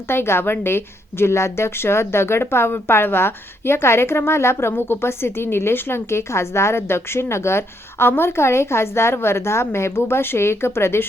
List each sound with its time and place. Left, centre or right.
0.1 s speech: left